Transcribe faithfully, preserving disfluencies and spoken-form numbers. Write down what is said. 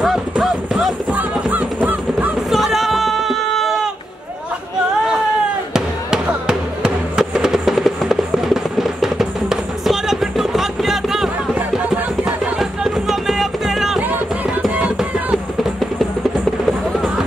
सौरभ, सौरभ फिर तू भाग गया था, क्या करूंगा मैं अब तेरा?